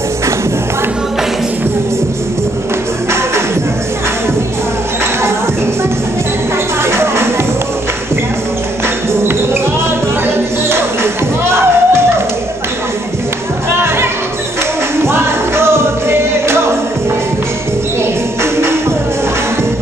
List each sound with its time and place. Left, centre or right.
6.8 s music: right
11.4 s music: right
15.0 s music: right
18.4 s music: right